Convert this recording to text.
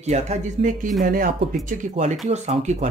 किया था, जिसमें कि मैंने आपको पिक्चर की क्वालिटी और साउंड की क्वालिटी।